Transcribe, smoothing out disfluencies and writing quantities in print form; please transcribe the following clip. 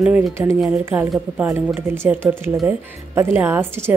വേണ്ടിയിട്ടാണ് ഞാനൊരു 1/4 കപ്പ് പാലും കൂടി ഇതിൽ ചേർത്ത് കൊടുത്തിട്ടുള്ളത്. അപ്പോൾ അത് ലാസ്റ്റ്.